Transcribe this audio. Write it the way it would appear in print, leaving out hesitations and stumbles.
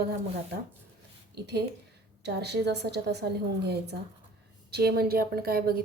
बघा मग आता इथे 400 जसाच्या तसा लिहून घ्यायचा. चे म्हणजे आपण काय बघितलं?